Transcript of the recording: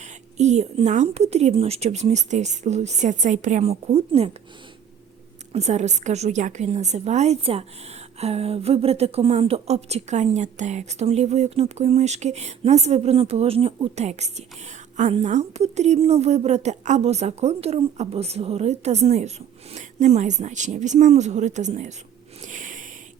І нам потрібно, щоб змістився цей прямокутник, зараз скажу, як він називається, вибрати команду обтікання текстом лівою кнопкою мишки. У нас вибрано положення у тексті. А нам потрібно вибрати або за контуром, або згори та знизу. Немає значення. Візьмемо згори та знизу.